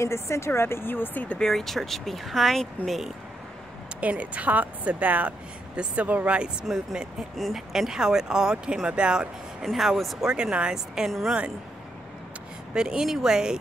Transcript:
In the center of it, you will see the very church behind me, and it talks about the civil rights movement and how it all came about and how it was organized and run. But anyway,